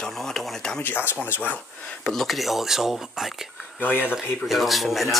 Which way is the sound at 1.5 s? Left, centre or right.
Centre.